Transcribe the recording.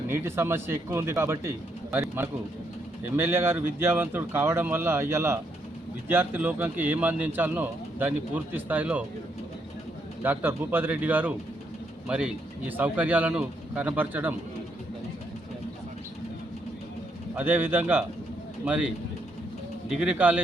నీటి సమస్య ఎక్కువ ఉంది కాబట్టి మరి మనకు ఎమ్మెల్యే గారు విద్యావంతుడు కావడం వల్ల ఇవాళ విద్యార్థి లోకంకి ఏం అందించాలనో దాన్ని పూర్తి స్థాయిలో డాక్టర్ భూపతి రెడ్డి గారు మరి ఈ సౌకర్యాలను కనబరచడం, అదేవిధంగా మరి డిగ్రీ కాలేజ్.